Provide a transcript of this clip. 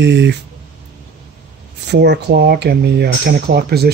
The 4 o'clock and the 10 o'clock position.